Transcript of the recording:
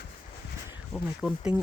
Oh, may konting.